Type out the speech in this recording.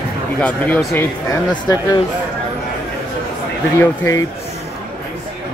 You got videotapes and the stickers. Videotapes.